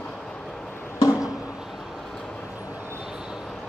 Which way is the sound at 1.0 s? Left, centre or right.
Left.